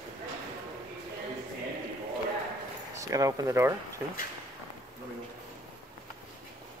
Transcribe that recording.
So you gotta open the door too.